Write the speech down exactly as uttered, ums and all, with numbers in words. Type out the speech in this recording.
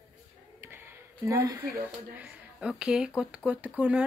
Na okay, kottu kottu kunoo.